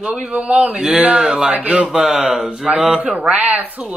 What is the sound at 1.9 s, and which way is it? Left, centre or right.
Speech, centre.